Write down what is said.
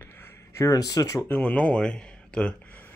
Here in central Illinois, the